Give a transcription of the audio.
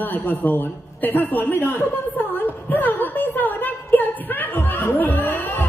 ได้ก็สอน แต่ถ้าสอนไม่ได้ ก็ต้องสอน ถ้าหากว่าไม่สอนนะเดี๋ยวชัก